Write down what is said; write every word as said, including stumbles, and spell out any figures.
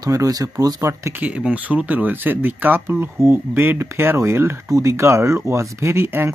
প্রথমে রয়েছে pros part থেকে এবং শুরুতে রয়েছে, The couple who bade farewell to the girl was very.